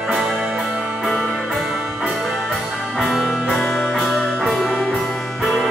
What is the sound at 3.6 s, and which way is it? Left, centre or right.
Music, centre.